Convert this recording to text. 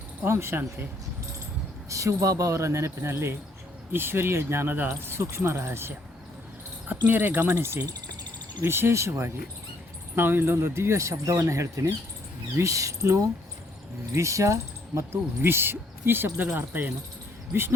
ಓಂ ಶಾಂತಿ. ಶಿವಬಾಬಾ ಅವರ ನೆನಪಿನಲ್ಲಿ ಈಶ್ವರೀಯ ಜ್ಞಾನದ ಸೂಕ್ಷ್ಮ ರಹಸ್ಯ. ಆತ್ಮೀಯರೇ, ಗಮನಿಸಿ. ವಿಶೇಷವಾಗಿ ನಾವು ಇಲ್ಲೊಂದು ದಿವ್ಯ ಶಬ್ದವನ್ನು ಹೇಳ್ತೀನಿ. ವಿಷ್ಣು, ವಿಷ ಮತ್ತು ವಿಶ್, ಈ ಶಬ್ದಗಳ ಅರ್ಥ ಏನು? ವಿಷ್ಣು.